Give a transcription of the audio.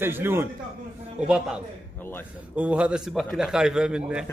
سجلون وبطل. الله يسلمك. وهذا السباق كله خايفة منه.